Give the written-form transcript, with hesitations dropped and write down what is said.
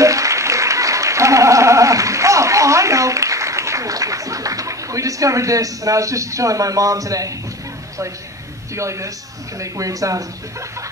Oh, I know. We discovered this, and I was just showing my mom today. It's like, if you go like this, you can make weird sounds.